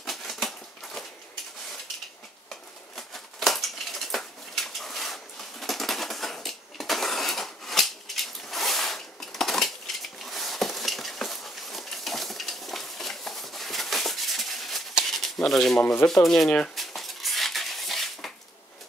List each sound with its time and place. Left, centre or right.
0.0 s a sound: centre
2.5 s a sound: centre
15.0 s pigeon: centre
15.3 s speech: centre
15.8 s speech: centre
16.1 s speech: centre
16.4 s speech: centre
16.7 s dog: centre